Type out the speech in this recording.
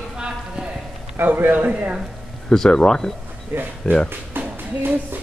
Oh, really? Yeah. Who's that, Rocket? Yeah. Yeah. He was.